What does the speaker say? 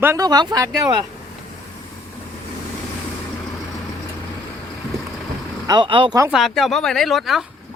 เบิ่งดูของฝากเจ้าอ่ะ เอาของฝากเจ้ามาไว้ในรถเอา